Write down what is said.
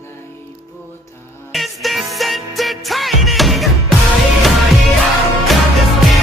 Is this entertaining?